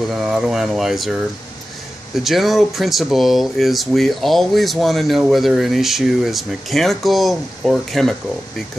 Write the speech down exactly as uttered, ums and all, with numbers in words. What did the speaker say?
With an autoanalyzer. The general principle is we always want to know whether an issue is mechanical or chemical, because